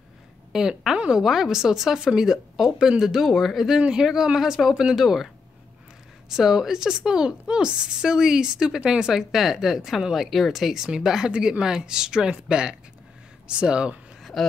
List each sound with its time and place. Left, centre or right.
0.5 s a woman's voice: centre
0.9 s speech: right
1.2 s a woman's voice: centre